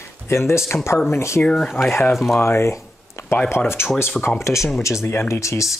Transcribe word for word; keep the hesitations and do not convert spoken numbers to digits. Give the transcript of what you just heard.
In this compartment here, I have my bipod of choice for competition, which is the M D T.